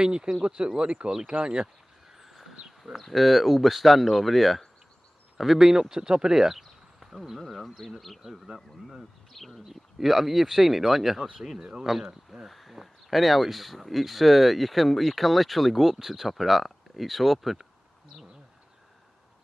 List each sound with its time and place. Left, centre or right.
0.0 s speech: right
2.1 s a sound: centre
2.8 s speech: centre
5.6 s speech: centre
6.6 s speech: centre